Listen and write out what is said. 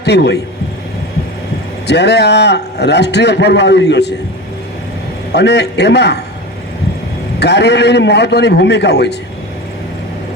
હોય જ્યારે આ રાષ્ટ્રીય પર્વ આવી રહ્યો છે અને એમાં કાર્યાલયની મહત્વની ભૂમિકા હોય છે.